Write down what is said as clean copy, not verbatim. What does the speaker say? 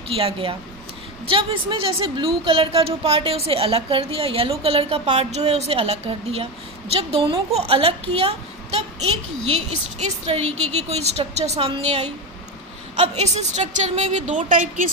किया गया। जब इसमें जैसे ब्लू कलर का जो पार्ट है उसे अलग कर दिया, येलो कलर का पार्ट जो है उसे अलग कर दिया। जब दोनों को अलग किया तब एक ये इस तरीके की कोई स्ट्रक्चर सामने आई। अब इस स्ट्रक्चर में भी दो टाइप की।